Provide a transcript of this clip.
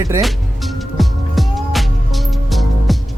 Train.